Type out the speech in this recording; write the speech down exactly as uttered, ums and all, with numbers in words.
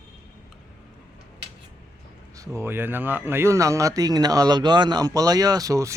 So ayan na nga ngayon ang ating inaalaga na ampalaya. So.